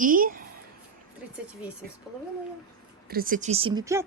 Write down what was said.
І 38,5. 38,5.